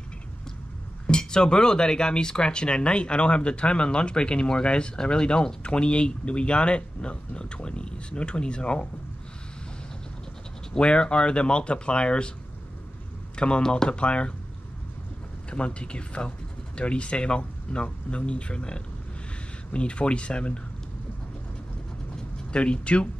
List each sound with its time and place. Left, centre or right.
1.0 s speech: left
10.7 s speech: left
13.4 s speech: left
15.5 s speech: left
22.1 s a sound: left